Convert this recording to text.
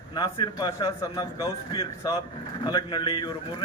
Nasir Pasha son of Ghouse Peer Sab, Halaganahalli, ಇವರು ಮೂರನೇ.